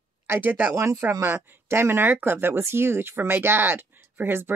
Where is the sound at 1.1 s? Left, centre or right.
Right.